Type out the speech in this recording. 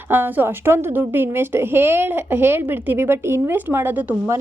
So ಅಷ್ಟೊಂದು ದುಡ್ಡು invest ಹೇಳಿಬಿಡ್ತೀವಿ, but invest ಮಾಡೋದು ತುಂಬಾ.